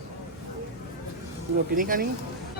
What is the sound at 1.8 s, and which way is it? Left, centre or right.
Speech, right.